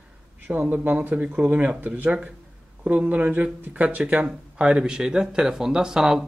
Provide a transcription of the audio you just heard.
Şu anda bana tabii kurulum yaptıracak. Kurulumdan önce dikkat çeken ayrı bir şey de telefonda sanal.